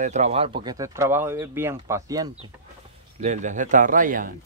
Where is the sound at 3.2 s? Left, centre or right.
Right.